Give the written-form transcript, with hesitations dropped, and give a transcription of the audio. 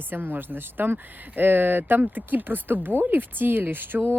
Можна, що там такі просто болі в тілі, що.